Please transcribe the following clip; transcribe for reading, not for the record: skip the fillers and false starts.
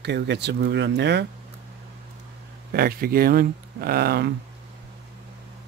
Okay, we got some movement on there. Factory Gaming.